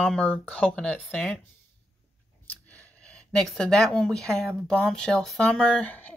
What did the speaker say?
Summer Coconut scent. Next to that one, we have Bombshell Summer.